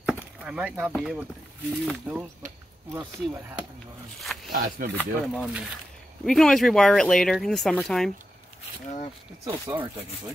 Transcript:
I might not be able to use those, but we'll see what happens when we Ah, it's no big deal. put them on there. We can always rewire it later in the summertime. It's still summer technically.